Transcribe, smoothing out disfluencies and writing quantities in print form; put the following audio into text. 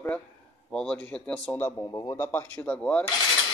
Válvula de retenção da bomba. Eu vou dar partida agora.